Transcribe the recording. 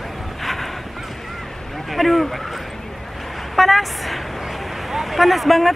Aduh, panas, panas banget.